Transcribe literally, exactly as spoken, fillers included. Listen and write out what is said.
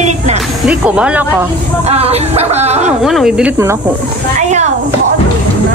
Delete na. Di ko, bahala ka. Ah. Ano, ano, i-delete mo na ako. Ayaw.